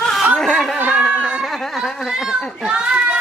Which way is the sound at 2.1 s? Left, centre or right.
Centre.